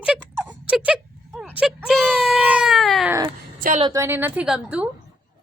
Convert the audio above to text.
ચીક ચીક ચીક ચીક ચીક. ચલો, તો એને નથી ગમતું.